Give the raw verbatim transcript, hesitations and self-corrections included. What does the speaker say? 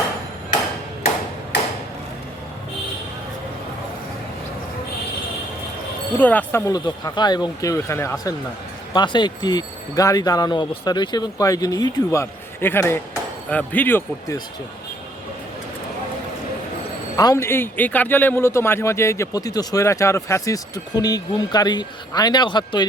পুরো রাস্তা মূলত ফাঁকা এবং কেউ এখানে আসেন না। পাশে একটি গাড়ি দাঁড়ানো অবস্থা রয়েছে এবং কয়েকজন ইউটিউবার এখানে ভিডিও করতে এসছে। আওয়ামী এই এই কার্যালয়ে মূলত মাঝে মাঝে যে পতিত স্বৈরাচার, ফ্যাসিস্ট, খুনি, গুমকারী, আয়নাঘর তৈরি।